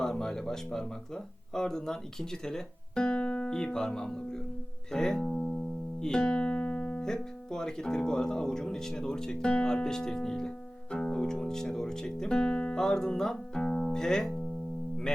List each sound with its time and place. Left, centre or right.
0.0 s speech: centre
3.5 s speech: centre
4.9 s music: centre
6.0 s speech: centre
13.7 s music: centre